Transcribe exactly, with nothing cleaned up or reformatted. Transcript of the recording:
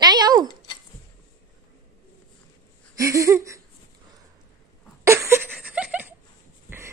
Ayaw!